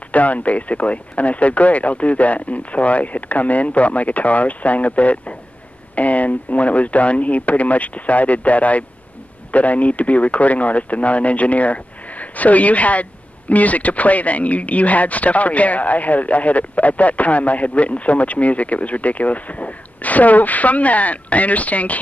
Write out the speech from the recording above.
Done, basically. And I said, great, I'll do that. And so I had come in, brought my guitar, sang a bit, and when it was done, he pretty much decided that I need to be a recording artist and not an engineer. So you had music to play then? You had stuff prepared? Yeah, I had at that time I had written so much music it was ridiculous. So from that, I understand,